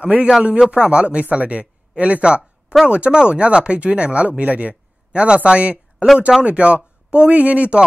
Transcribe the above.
အမေရိကန်လူမျိုးဖရန့်ပါလို့မိတ်ဆက်လိုက်တယ်။ Alice ကဖရန့်ကိုကျမကိုညစာဖိတ်ကျွေးနိုင်မလားလို့မေးလိုက်တယ်။ညစာစားရင်အလုပ်အကြောင်းတွေပြောပိုပြီးရင်းနှီးသွား။